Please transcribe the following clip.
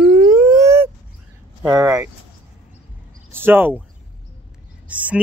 All right. So,